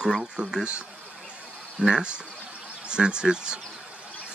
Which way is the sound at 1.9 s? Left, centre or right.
Right.